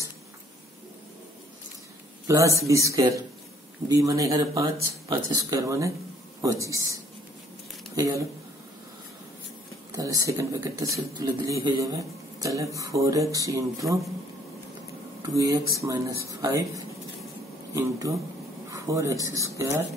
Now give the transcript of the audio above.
Plus b square, b মানে এখানে 5, 5 square মানে 25 হয়ে গেল। তাহলে সেকেন্ড ব্র্যাকেটটা তুলে দিলেই হয়ে যাবে। তাহলে 4x into 2x minus 5 into 4x square।